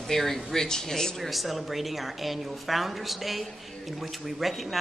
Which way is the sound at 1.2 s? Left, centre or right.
Centre.